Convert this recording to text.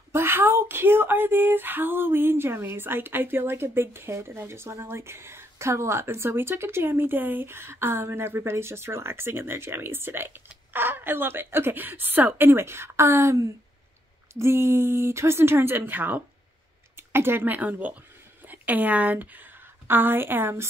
But how cute are these Halloween jammies? Like, I feel like a big kid and I just want to like cuddle up. And so we took a jammy day, and everybody's just relaxing in their jammies today. I love it. Okay, so anyway, the Twist and Turns MKAL, I did my own wool, and I am